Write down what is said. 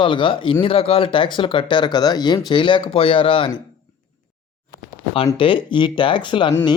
ఇన్ని రకాల ట్యాక్సులు కట్టారు కదా, ఏం చేయలేకపోయారా అని. అంటే ఈ ట్యాక్సులు అన్నీ.